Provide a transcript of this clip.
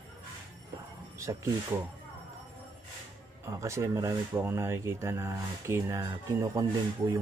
Sa Kiko. Kasi marami po akong nakikita na kinokondemn po yung